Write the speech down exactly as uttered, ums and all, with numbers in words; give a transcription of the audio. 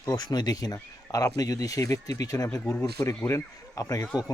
প্রশ্নই দেখি না। আর আপনি যদি সেই ব্যক্তির পিছনে আপনি ঘুরঘুর করে ঘুরেন, আপনাকে কখন।